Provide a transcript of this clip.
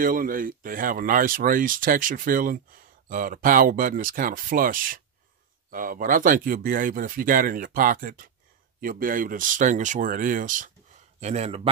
Feeling. They have a nice raised texture feeling. The power button is kind of flush. But I think you'll be able, if you got it in your pocket, you'll be able to distinguish where it is. And then the